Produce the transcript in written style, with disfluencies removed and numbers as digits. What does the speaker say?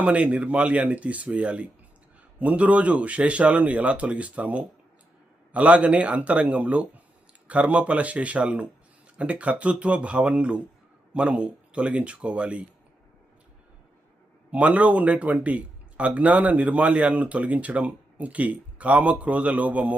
అనే నిర్మాల్యాన్ని తీసివేయాలి. ముందు రోజు శేషాలను ఎలా తొలగిస్తామో అలాగనే అంతరంగంలో కర్మఫల శేషాలను అంటే కర్తృత్వ భావనలు మనము తొలగించుకోవాలి. మనలో ఉండేటువంటి అజ్ఞాన నిర్మాల్యాలను తొలగించడంకి కామ, క్రోధ, లోభ,